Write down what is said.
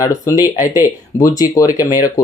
నడుస్తుంది. అయితే బుజ్జి కోరిక మేరకు